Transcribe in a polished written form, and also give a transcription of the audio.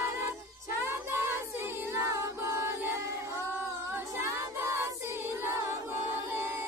সাদা ছিল বলে, ও সাদা ছিল বলে।